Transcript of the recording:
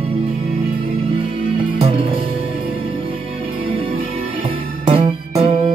(no speech)